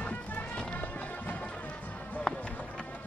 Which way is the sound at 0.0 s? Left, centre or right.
Left.